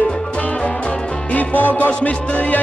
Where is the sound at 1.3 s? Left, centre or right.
Left.